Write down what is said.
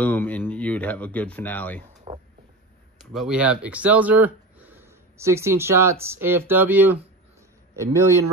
Boom, and you'd have a good finale. But we have Excelsior, 16 shots, AFW, a million.